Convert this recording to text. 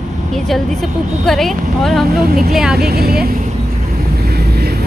ये जल्दी से पुपू करें और हम लोग निकले आगे के लिए।